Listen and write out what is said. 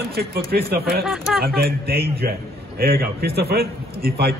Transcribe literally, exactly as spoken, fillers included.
Trick for Christopher, and then danger. Here we go. Christopher, if I